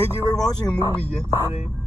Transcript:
You were watching a movie yesterday.